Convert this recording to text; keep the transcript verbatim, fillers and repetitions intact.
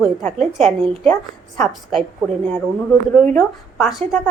হয়ে থাকলে চ্যানেলটা সাবস্ক্রাইব করে নেওয়ার অনুরোধ রইল। পাশে থাকা।